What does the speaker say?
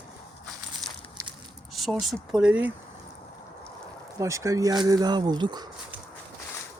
Sorsuk poleni başka bir yerde daha bulduk.